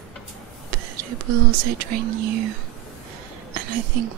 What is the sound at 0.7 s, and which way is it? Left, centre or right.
Speech, right.